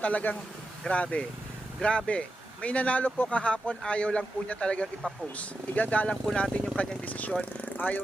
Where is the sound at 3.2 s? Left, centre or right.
Left.